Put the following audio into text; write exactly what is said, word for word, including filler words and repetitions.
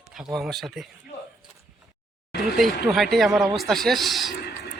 থাকো আমার সাথে। দ্রুত একটু হাইটেই আমার অবস্থা শেষ।